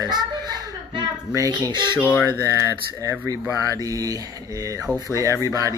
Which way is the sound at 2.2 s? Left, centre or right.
Left.